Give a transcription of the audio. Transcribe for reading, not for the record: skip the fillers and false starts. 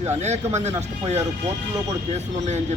అనేక మంది నష్టపోయారు, కోర్టుల్లో కూడా కేసులు ఉన్నాయని చెప్పి.